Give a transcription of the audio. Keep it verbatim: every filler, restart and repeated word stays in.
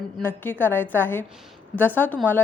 नक्की करायचा आहे. जसा तुम्हाला.